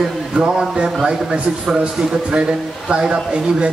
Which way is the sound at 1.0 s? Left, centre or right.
Centre.